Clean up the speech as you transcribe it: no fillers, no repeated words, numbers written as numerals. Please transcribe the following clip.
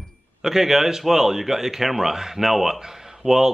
Okay guys, well, you got your camera. Now what? Well,